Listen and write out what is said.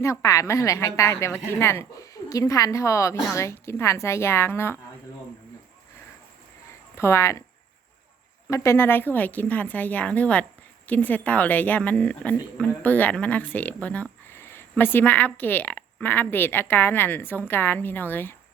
ทางปากมันแหละหากต่างแต่ว่ากินนั่นกินผ่านท่อพี่น้องเอ้ยกินผ่านสายยางเนาะ เพราะว่า มันเป็นอะไรคือว่ากินผ่านสายยางหรือว่ากินใส่เต้าแล้วย่ามันเปื้อนมันอักเสบบ่เนาะ มาสิมาอัปเดตอาการอันสงกรานต์พี่น้องเอ้ย